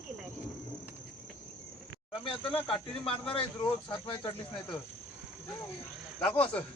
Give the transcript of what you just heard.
मी आता ना काठीने मारणार आहे रोज, 7 महिने चढलीच नाही तर. दाखव असं.